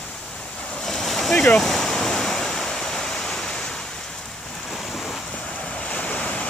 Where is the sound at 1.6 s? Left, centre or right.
Centre.